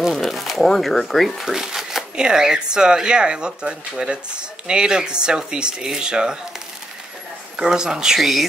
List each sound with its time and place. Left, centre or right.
0.1 s speech: centre
1.5 s speech: centre
7.5 s speech: centre
8.2 s speech: centre